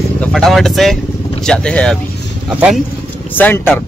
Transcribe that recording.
तो फटाफट से जाते हैं अभी अपन सेंटर।